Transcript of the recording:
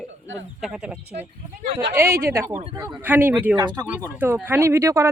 দেখাতে পারছি না। তো এই যে দেখো ফানি ভিডিও, তো ফানি ভিডিও করার।